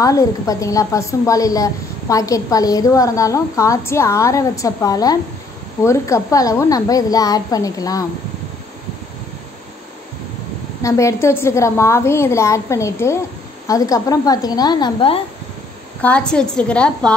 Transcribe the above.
பால் இருக்குது பார்த்தீங்களா, பசும்பால் இல்லை பாக்கெட் பால் எதுவாக இருந்தாலும் காய்ச்சி ஆற வச்ச பாலை ஒரு கப் அளவும் நம்ம இதில் ஆட் பண்ணிக்கலாம். நம்ம எடுத்து வச்சுருக்கிற மாவையும் இதில் ஆட் பண்ணிவிட்டு அதுக்கப்புறம் பார்த்திங்கன்னா நம்ம காய்ச்சி வச்சுருக்கிற.